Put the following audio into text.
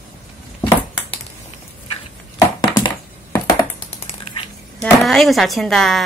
자, 아이고 잘 친다.